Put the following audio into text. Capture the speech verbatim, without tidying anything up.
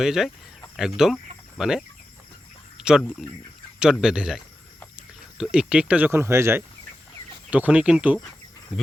হয়ে যায়, একদম মানে চট চট বেঁধে যায়। তো এই কেকটা যখন হয়ে যায় তখনই কিন্তু।